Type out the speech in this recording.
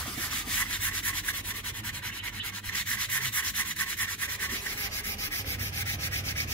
(no speech)